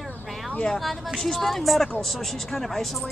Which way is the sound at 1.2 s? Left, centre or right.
Centre.